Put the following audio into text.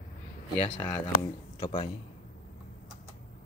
Ya, saya akan coba ini.